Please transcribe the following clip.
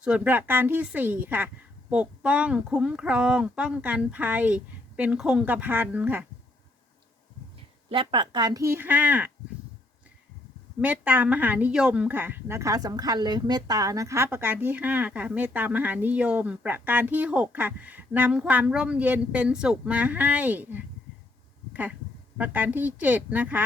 ส่วนประการที่ 4 ค่ะ ปกป้องคุ้มครอง ป้องกันภัย เป็นคงกระพันค่ะ และประการที่ 5 เมตตามหานิยมค่ะนะคะสำคัญเลยเมตตานะคะ ประการที่ 5 ค่ะ เมตตามหานิยม ประการที่ 6 ค่ะนำความร่มเย็นเป็นสุขมาให้ค่ะ ประการที่ 7 นะคะ